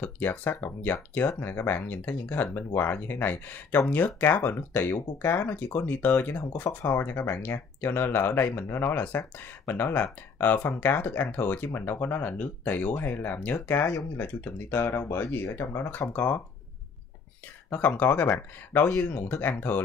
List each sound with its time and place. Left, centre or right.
0.0 s speech: left
17.6 s speech: left
18.9 s speech: centre